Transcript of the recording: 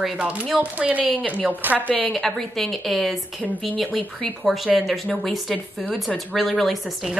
Worry about meal planning, meal prepping, everything is conveniently pre-portioned. There's no wasted food, so it's really, really sustainable.